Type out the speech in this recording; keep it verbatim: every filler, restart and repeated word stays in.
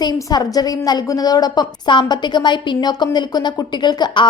സർജറിയും നൽകുന്നതോടൊപ്പം സാമ്പത്തികമായി പിന്നോക്കം നിൽക്കുന്ന കുട്ടികൾക്ക്.